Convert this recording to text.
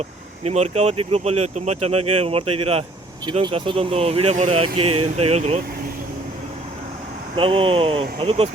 ನಿಮ್ಮ ಅರ್ಕಾವತಿ ಗ್ರೂಪಲ್ಲಿ ತುಂಬ ಚೆನ್ನಾಗಿ ಮಾಡ್ತಾಯಿದ್ದೀರಾ, ಇದೊಂದು ಕಸದೊಂದು ವೀಡಿಯೋ ಮಾಡಿ ಹಾಕಿ ಅಂತ ಹೇಳಿದ್ರು. ನಾವು ಅದಕ್ಕೋಸ್ಕರ.